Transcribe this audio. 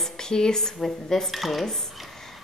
Piece with this piece.